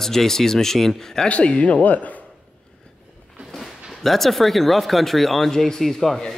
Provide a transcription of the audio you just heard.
That's JC's machine. Actually, you know what? That's a freaking Rough Country on JC's car. Yeah,